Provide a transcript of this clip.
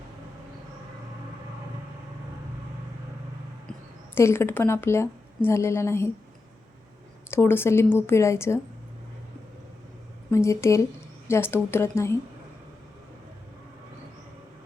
तेलकट पण आपल्या झालेला नाही. थोडंसं लिंबू पिळायचं म्हणजे तेल जास्त उतरत नाही.